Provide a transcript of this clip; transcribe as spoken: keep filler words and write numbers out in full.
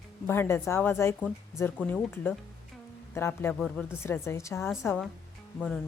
भांड्याचा आवाज ऐकून जर कोणी उठलं तर आपल्याबरोबर दुसऱ्याचाही चहा असावा म्हणून.